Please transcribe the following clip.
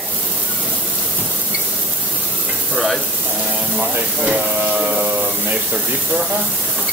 Alright. En mag ik de Meester Beefburger?